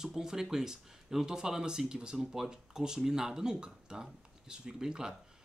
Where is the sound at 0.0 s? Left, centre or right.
Centre.